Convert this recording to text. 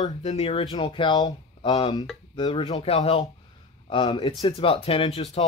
Than the original cowl, Cowhell. It sits about 10 inches tall.